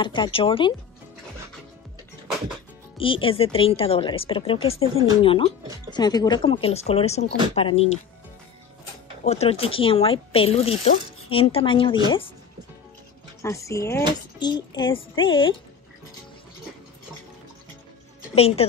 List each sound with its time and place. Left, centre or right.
0.0 s speech: centre
3.0 s speech: centre
9.2 s speech: left
13.4 s speech: centre
18.3 s a woman's voice: centre